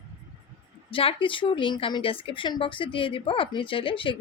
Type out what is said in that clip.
যার কিছু লিঙ্ক আমি ডেসক্রিপশন বক্সে দিয়ে দিব, আপনি চাইলে সেগুলো।